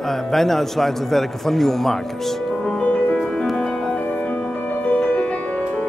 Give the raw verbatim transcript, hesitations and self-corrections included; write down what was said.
Uh, bijna uitsluitend werken van nieuwe makers.